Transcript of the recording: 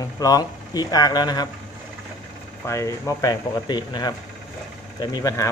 ร้องอีกอากแล้วนะครับ ไฟหม้อแปลงปกตินะครับ แต่มีปัญหา